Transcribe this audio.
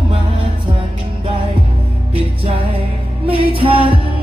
มาทันใด ปิดใจ ไม่ทัน